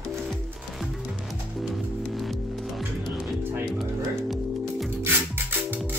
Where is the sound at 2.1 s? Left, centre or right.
Centre.